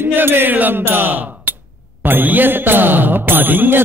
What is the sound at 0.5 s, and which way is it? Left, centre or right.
Speech, right.